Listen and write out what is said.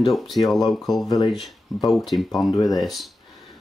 Up to your local village boating pond with this.